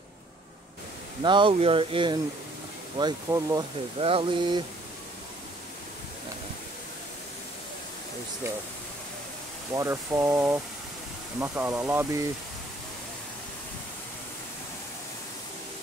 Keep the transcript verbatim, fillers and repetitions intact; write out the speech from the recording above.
Now we are in Waikolohe Valley. There's the waterfall, the Maka'ala Lobby.